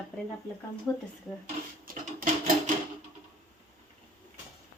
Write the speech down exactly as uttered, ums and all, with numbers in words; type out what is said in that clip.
पर्यंत आपलं काम होतं सगळं.